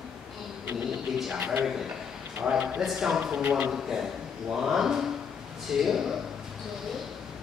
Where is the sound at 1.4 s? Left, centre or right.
Right.